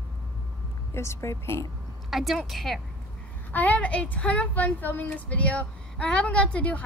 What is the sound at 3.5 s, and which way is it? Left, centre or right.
Speech, left.